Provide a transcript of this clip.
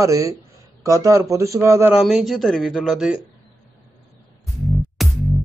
Qatar பொது சுகாதார அமைச்சு தெரிவித்துள்ளது.